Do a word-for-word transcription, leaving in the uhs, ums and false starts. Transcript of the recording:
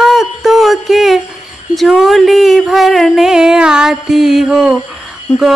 भक्तों के झोली भरने आती हो।